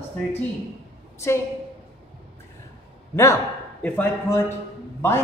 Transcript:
13. Same. Now, if I put minus